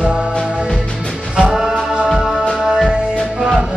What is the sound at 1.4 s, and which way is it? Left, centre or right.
Music, centre.